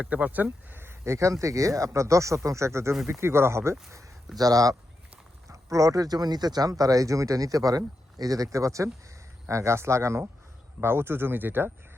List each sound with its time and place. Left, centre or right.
0.0 s speech: centre; by 3.8 s right
4.4 s speech: right